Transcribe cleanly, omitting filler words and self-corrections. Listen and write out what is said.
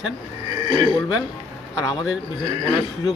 উনি বলবেন, আর আমাদের বিশেষ বলার সুযোগ।